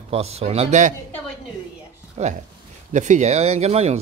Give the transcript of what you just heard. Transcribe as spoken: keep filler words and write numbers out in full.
Passzolna, de... Te vagy nőies. Lehet. De figyelj, engem nagyon.